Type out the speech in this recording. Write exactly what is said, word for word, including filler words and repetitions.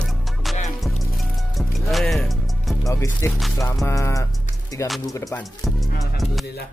Nih, logistik selama tiga minggu ke depan. Alhamdulillah.